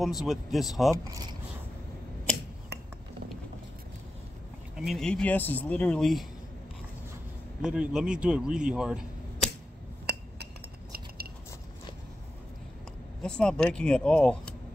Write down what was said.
Problems with this hub. I mean, ABS is literally, let me do it really hard. That's not breaking at all.